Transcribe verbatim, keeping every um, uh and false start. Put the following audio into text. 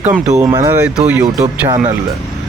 Welcome to మన రైతు YouTube channel.